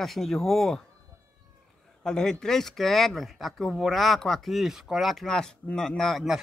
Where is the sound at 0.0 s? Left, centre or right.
Centre.